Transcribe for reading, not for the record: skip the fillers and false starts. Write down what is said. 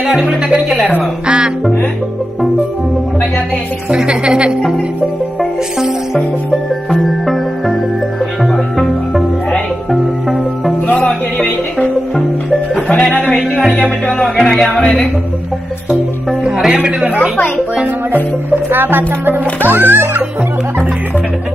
അടിപൊളി ടെക്നിക്കല്ലായിരുന്നോ? ആ. മുട്ടയ്ക്കകത്ത് വെയിറ്റ് കാണിക്കാൻ പറ്റുമോ നോക്കണ ക്യാമറയില് അറിയാൻ പറ്റുന്നുണ്ടോ? ഓഫായി പോയി ഒന്നും കൂടെ. ആ 19.